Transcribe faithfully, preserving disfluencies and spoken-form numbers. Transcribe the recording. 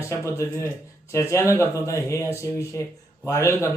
अशा पद्धतीने चर्चा न करताना हे असे विषय व्हायरल करणं.